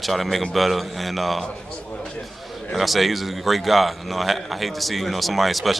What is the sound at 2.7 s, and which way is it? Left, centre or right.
A man's voice, centre.